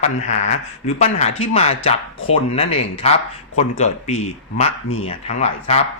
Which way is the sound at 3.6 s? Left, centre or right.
Centre.